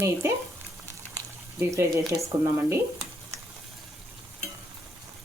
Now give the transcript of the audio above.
అయితే deep fry చేసేసుకుందామండి.